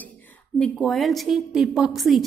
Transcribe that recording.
અને કોયલ છે તે પક્ષી.